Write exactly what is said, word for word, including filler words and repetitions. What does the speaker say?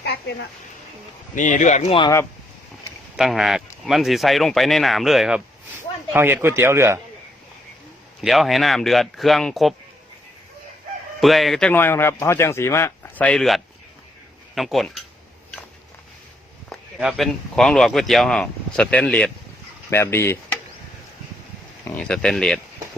กักเลยเนาะ นี่เลือดงัวครับ ตั้งหากมันสีใส่ลงไปในน้ำเลยครับ เฮาเฮ็ดก๋วยเตี๋ยวเรือ เดี๋ยวให้น้ำเดือดเครื่องครบ เปื่อยจักหน่อยก่อนครับเฮาจังสีมาใส่เลือด น้ำก้น ครับเป็นของลวกก๋วยเตี๋ยวเฮาสเตนเลส แบบดี นี่สเตนเลส